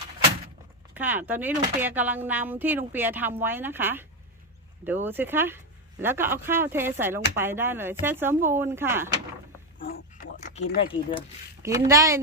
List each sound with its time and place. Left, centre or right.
0.9 s speech: centre
5.0 s speech: centre
9.7 s dog: left
11.6 s speech: centre